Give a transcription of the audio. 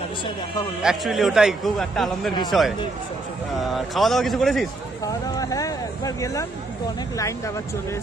Actually ওটাই খুব একটা আনন্দের বিষয়। আর খাওয়া দাওয়া কিছু করেছিস? খাওয়া দাওয়া হ্যাঁ, একবার গেলাম, কিন্তু অনেক লাইন, আবার চলে।